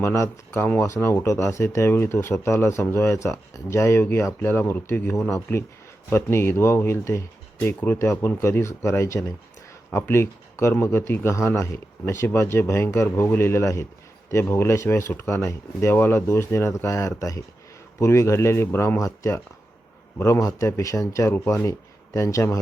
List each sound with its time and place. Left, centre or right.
0.0 s speech: left
18.9 s speech: left
20.1 s speech: left
21.3 s speech: left